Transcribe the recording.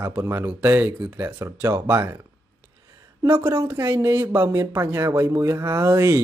ប៉ុន្មាននោះទេ គឺធ្លាក់ស្រុតចុះបាទ។ នៅក្នុងថ្ងៃនេះ បើមានបញ្ហាអ្វីមួយហើយ